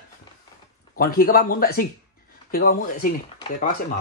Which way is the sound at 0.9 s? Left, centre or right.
Left.